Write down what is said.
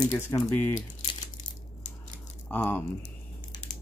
Think it's going to be